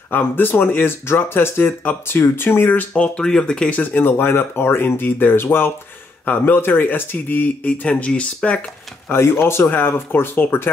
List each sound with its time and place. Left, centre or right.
0.1 s speech: left
2.9 s speech: left
3.7 s speech: left
4.2 s speech: left
7.6 s speech: left
9.1 s speech: left